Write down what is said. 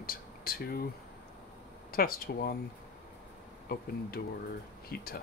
2, test 1, open door heat test.